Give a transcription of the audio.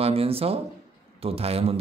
하면서 또 다이아몬드.